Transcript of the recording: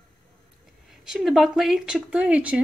Şimdi bakla ilk çıktığı için